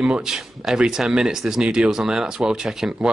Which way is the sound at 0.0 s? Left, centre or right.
Centre.